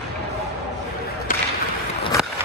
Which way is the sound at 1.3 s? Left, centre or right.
Left.